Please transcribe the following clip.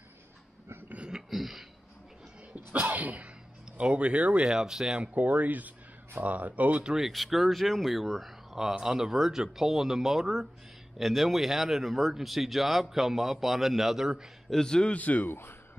Over here we have Sam Corey's 03 Excursion. We were on the verge of pulling the motor, and then we had an emergency job come up on another Isuzu.